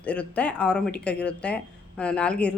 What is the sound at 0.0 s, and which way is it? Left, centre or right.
A woman's voice, centre.